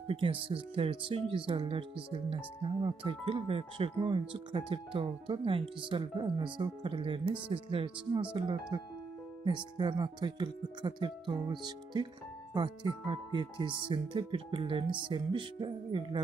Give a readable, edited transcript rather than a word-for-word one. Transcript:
Bugün sizler için güzeller güzeli Neslihan Atagül ve yakışıklı oyuncu Kadir Doğulu'dan en güzel ve en özel karelerini sizler için hazırladık. Neslihan Atagül ve Kadir Doğulu çifti Fatih Harbiye dizisinde birbirlerini sevmiş ve evlenmiş.